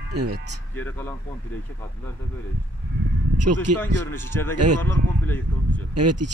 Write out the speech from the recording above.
Evet. Geri kalan komple iki katlılar da böyle işte. Çok dıştan görünüş, içerideki duvarlar komple yıkılmış. Evet.